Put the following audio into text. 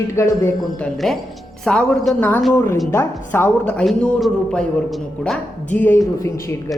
ಶೀಟ್ಗಳು ಬೇಕು ಅಂತಂದರೆ 1400ರಿಂದ 1500 ರೂಪಾಯಿವರೆಗೂ ಕೂಡ GI roofing ಶೀಟ್ಗಳು.